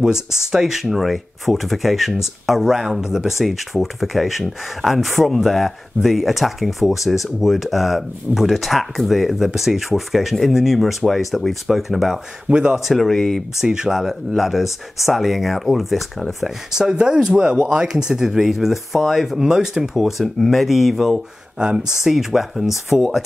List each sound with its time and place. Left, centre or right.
0.0 s speech: centre
12.4 s speech: right
12.8 s speech: centre
13.6 s speech: centre
16.7 s speech: centre
21.5 s speech: centre
22.0 s speech: centre